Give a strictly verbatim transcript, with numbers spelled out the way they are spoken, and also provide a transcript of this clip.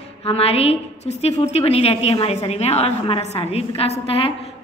हमारी चुस्ती फुर्ती बनी रहती है हमारे शरीर में और हमारा शारीरिक विकास होता है।